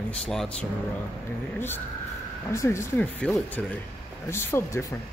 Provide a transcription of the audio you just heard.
Any slots or anything. I just honestly, I just didn't feel it today. I just felt different.